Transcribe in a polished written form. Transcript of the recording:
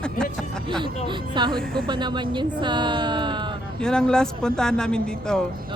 Sahod ko pa naman yun sa Yan ang last puntahan namin dito.